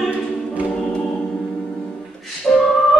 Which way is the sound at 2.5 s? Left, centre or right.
Left.